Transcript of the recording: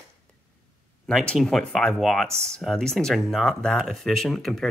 19.5 watts. These things are not that efficient compared